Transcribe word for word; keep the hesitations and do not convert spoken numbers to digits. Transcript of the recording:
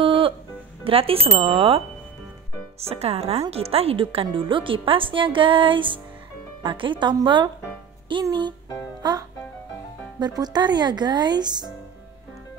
Gratis loh. Sekarang kita hidupkan dulu kipasnya guys. Pakai tombol ini. Oh, berputar ya guys.